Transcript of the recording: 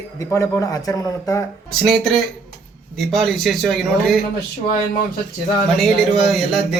ದೀಪಾವಳಿ ಹಬ್ಬವನ್ನು ಆಚರಣೆ ಮಾಡುವಂತ ಸ್ನೇಹಿತರೆ, ದೀಪಾವಳಿ ವಿಶೇಷವಾಗಿ ನೋಡ್ರಿ, ನಮಃ ಶಿವಾಯ ನಮಃ ಸಚ್ಚಿದಾನಂದ. ಮನೆಯಲ್ಲಿರುವ ಎಲ್ಲ.